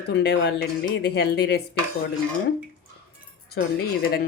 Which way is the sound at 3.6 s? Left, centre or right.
Left.